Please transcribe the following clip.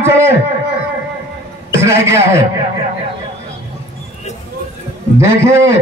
चले रह गया है। देखिए।